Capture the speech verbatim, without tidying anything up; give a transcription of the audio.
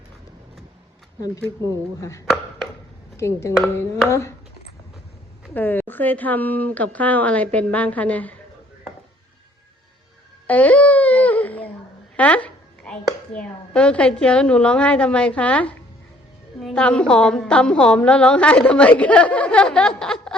น้ำพริกหมูค่ะ เก่งจังเลยเนาะ เออ เคยทำกับข้าวอะไรเป็นบ้างคะเนี่ย เออ ฮะ ไข่เจียว เออไข่เจียวแล้วหนูร้องไห้ทำไมคะตำหอมตำหอมแล้วร้องไห้ทำไมคะ